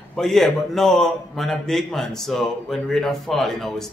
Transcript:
But yeah, but no, man, a big man. So when rain a fall, you know, we